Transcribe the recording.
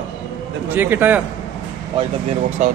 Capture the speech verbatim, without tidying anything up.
जे के टायर। और इधर गियर बॉक्स।